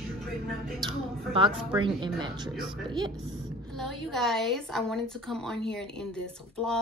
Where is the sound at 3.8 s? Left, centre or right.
Centre.